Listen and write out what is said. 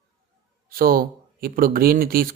So ఇప్పుడు గ్రీన్ని తీసుకు.